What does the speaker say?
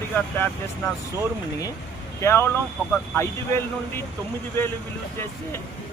గారు తయారు చేసిన షోరూమ్ని కేవలం ఒక 5,000 నుండి 9,000 విలువ చేసే.